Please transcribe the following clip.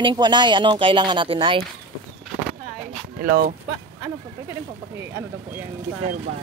Morning po, Nay. Anong kailangan natin, Nay? Hi. Hello. Ano po, pwede po paki, ano daw po yan sa